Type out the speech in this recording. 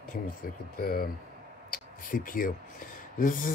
Came with the CPU. This